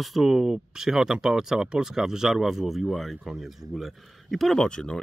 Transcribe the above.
Prostu przyjechała tam cała Polska, wyżarła, wyłowiła i koniec w ogóle. I po robocie, no.